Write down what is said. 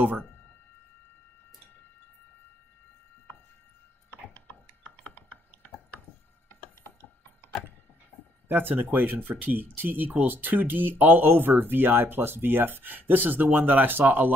Over. That's an equation for T. T equals 2D all over VI plus VF. This is the one that I saw a lot.